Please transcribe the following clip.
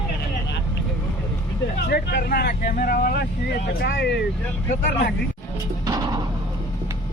Set करणारा कॅमेरावाला शे तर काय खतरनाक.